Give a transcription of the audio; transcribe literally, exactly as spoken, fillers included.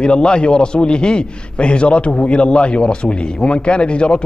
إلى الله ورسوله فهجرته إلى الله ورسوله، ومن كانت هجرته.